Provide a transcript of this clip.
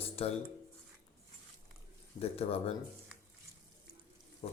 Style দেখতে পাবেন।